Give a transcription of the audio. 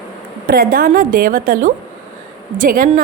ప్రధాన దేవతలు.